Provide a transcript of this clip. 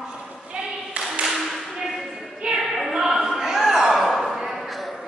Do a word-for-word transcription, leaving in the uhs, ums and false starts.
Jenny, here, here. Ow!